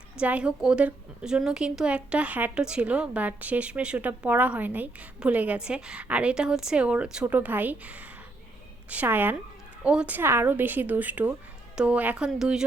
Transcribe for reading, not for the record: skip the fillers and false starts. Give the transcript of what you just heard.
যাই হোক, ওদের জন্য কিন্তু একটা হ্যাটও ছিল, বাট শেষমেশ ওটা পরা হয় নাই, ভুলে গেছে। আর এটা হচ্ছে ওর ছোট ভাই সায়ান, ও হচ্ছে আরও বেশি দুষ্টু। তো এখন দুইজন।